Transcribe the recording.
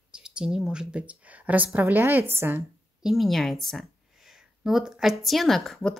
В тени, может быть, расправляется и меняется. Но вот оттенок, вот.